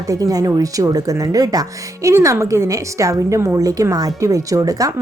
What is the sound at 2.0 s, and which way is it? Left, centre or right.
Speech, right.